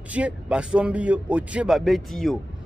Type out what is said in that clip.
Otie, basombi yo, otie, babeti yo.